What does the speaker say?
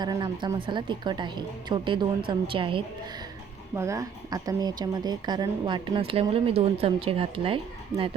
कारण आमचा मसाला तिखट आहे. छोटे 2 चमचे आहेत बघा. आता मी याच्यामध्ये, कारण वाटण असल्यामुळे मी 2 चमचे घातला आहे, नाहीतर.